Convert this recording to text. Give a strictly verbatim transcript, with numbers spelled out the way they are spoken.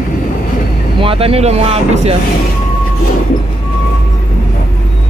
Muatannya udah mau habis ya.